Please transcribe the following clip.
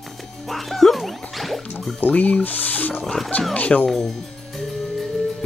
I believe I would like to kill.